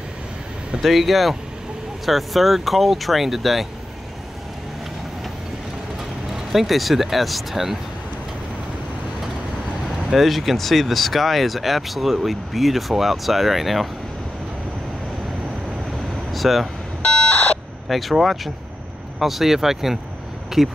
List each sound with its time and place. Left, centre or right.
0.8 s speech: centre
6.3 s speech: centre
10.1 s speech: centre
16.3 s vehicle: centre
17.0 s alarm clock: left
17.8 s speech: centre